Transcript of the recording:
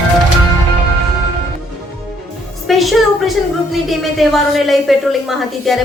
Special operation ગ્રુપની ટીમે તહેવારોને લઈ પેટ્રોલિંગમાં હતી ત્યારે.